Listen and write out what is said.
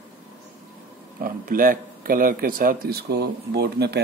और black colour के साथ इसको बोर्ड में।